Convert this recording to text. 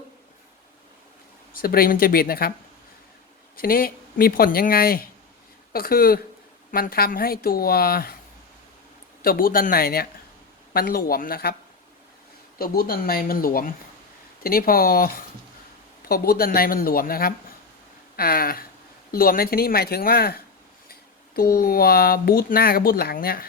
สปริงมันจะบิดนะครับ ทีนี้มีผลยังไง ก็คือมันทำให้ตัวบูทด้านในเนี่ย มันหลวมนะครับ ตัวบูทด้านในมันหลวม ทีนี้พอบูทด้านในมันหลวมนะครับ หลวมในที่นี้หมายถึงว่า ตัวบูทหน้ากับบูทหลังเนี่ย